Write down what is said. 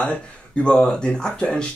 Über den aktuellen